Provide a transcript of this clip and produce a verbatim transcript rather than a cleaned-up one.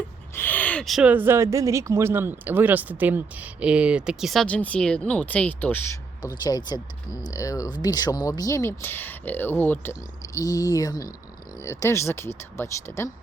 Що за один рік можна виростити е, такі саджанці, ну, цей теж, виходить, в більшому об'ємі. Е, от, і м, теж заквіт, бачите, да?